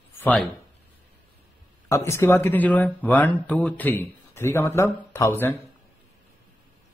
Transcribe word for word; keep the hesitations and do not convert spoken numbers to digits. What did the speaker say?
Five. अब इसके बाद कितनी जीरो है, one two three, three का मतलब थाउजेंड।